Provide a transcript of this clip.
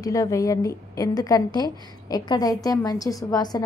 నీటిలో వేయండి. ఎందుకంటే ఎక్కడైతే మంచి సువాసన.